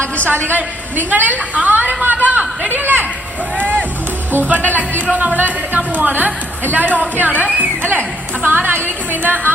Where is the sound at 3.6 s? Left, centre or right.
Right.